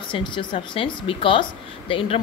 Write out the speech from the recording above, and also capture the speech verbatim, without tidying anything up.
Substance to substance because the inter.